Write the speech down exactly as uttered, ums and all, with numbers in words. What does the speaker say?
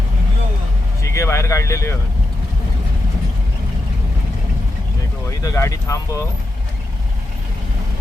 शिगे बाहेर काढलेले आहेत. देखो, इथं गाडी थांबव.